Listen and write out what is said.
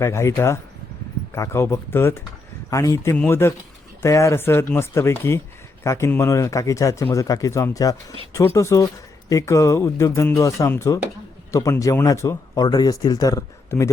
काय घाईत हा काकाव बघतत आणि इथे मोदक तयार असत मस्तपैकी काकीन बनवले, काकीच्या हातचे मोदक. काकीचो आमच्या छोटोसो एक उद्योगधंदो असा आमचो, तो पण जेवणाचो. ऑर्डरी असतील तर तुम्ही.